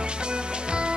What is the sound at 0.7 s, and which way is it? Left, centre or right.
Music, right.